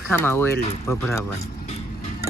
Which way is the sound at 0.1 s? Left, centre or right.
Centre.